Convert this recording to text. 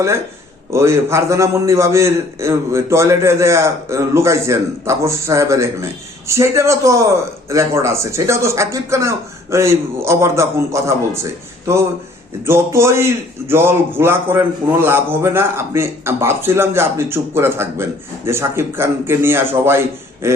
বলে ওই ফারজানা মুন্নি বাবির টয়লেটে যে লুকাইছেন তাপস সাহেবের এখানে, সেইটারও তো রেকর্ড আছে, সেটাও তো সাকিব খানে এই over the phone কথা বলছে। তো যতই জল ঘোলা করেন কোনো লাভ হবে না। আপনি ভাবছিলাম যে আপনি চুপ করে থাকবেন, যে সাকিব খানকে নিয়ে সবাই।